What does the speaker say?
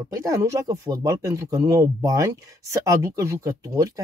Păi da, nu joacă fotbal pentru că nu au bani să aducă jucători.